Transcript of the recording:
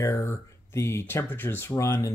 The temperatures run in